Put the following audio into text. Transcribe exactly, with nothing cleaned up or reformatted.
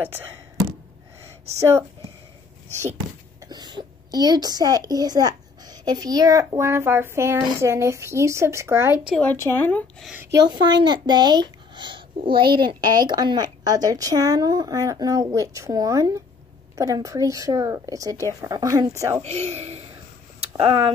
So, she, you'd say that if you're one of our fans and if you subscribe to our channel, you'll find that they laid an egg on my other channel. I don't know which one, but I'm pretty sure it's a different one. So, um.